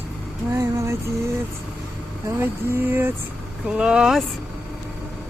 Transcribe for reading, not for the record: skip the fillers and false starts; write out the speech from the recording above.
Ай, молодец, молодец, класс.